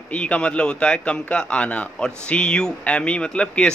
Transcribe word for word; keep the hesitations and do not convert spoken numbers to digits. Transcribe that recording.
ई का मतलब होता है कम का आना और सी U M E मतलब के।